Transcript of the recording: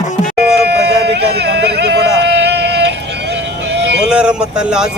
ప్రజానీకానికి అందరికీ కూడా పోలేరమ్మ తల్లి.